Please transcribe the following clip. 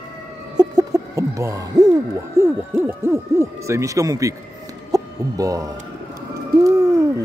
Hop, hop, hop, hopa, Să-i mișcăm un pic. Hop, hopa.